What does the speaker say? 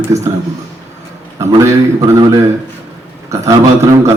വ്യത്യസ്തനാക്കുന്നത്. നമ്മളെ ഈ പറഞ്ഞ പോലെ കഥാപാത്രം.